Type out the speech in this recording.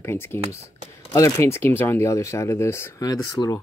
Paint schemes. Other paint schemes are on the other side of this. This little